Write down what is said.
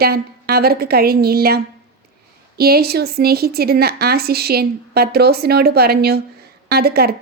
അവർക്ക് കഴിഞ്ഞില്ല. യേശു സ്നേഹിച്ചിരുന്ന ആ ശിഷ്യൻ പത്രോസിനോട് പറഞ്ഞു, അത്.